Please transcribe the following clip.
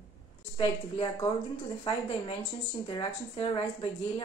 Respectively, according to the five dimensions interaction theorized by Gilliam.